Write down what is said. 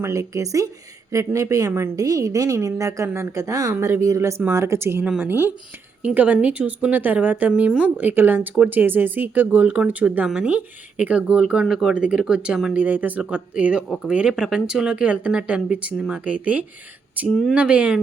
మళ్ళీ ఎక్కేసి రిటర్న్ అయిపోయామండి. ఇదే నేను ఇందాక అన్నాను కదా అమరవీరుల స్మారక చిహ్నం అని. ఇంకా అవన్నీ చూసుకున్న తర్వాత మేము ఇక లంచ్ కూడా చేసేసి ఇక గోల్కొండ చూద్దామని ఇక గోల్కొండ కోట దగ్గరకు వచ్చామండి. ఇదైతే అసలు కొత్త ఏదో ఒక వేరే ప్రపంచంలోకి వెళ్తున్నట్టు అనిపించింది మాకైతే. చిన్న వే.